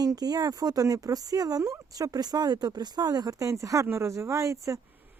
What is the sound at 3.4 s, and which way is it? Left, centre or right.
Speech, right.